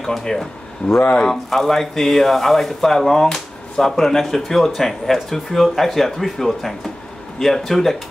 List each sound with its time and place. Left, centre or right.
0.2 s speech: centre
0.8 s speech: left
1.3 s speech: centre